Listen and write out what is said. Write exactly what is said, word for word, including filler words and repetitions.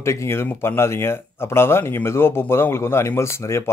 Taking எதுவும் பண்ணாதீங்க. அப்படின்னா தான் நீங்கள் மெதுவாக போகும்போது தான் உங்களுக்கு வந்து அனிமல்ஸ் நிறைய.